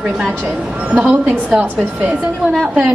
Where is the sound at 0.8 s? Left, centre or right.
Right.